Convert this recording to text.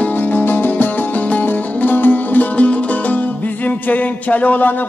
Bizim köyün Keloğlan'ı.